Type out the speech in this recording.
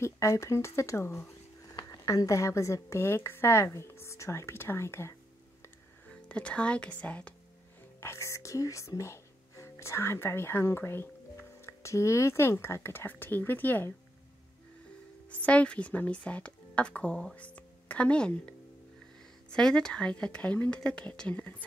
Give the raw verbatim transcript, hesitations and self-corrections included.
He opened the door, and there was a big furry stripy tiger. The tiger said, "Excuse me, but I'm very hungry. Do you think I could have tea with you?" Sophie's mummy said, "Of course, come in." So the tiger came into the kitchen and